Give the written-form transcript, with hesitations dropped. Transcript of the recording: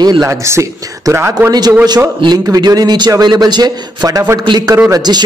લાગશે. તો રાહ કોની જોવો છો? લિંક વિડીયોની નીચે અવેલેબલ છે, ફટાફટ ક્લિક કરો, રજીસ્ટ્રેશન.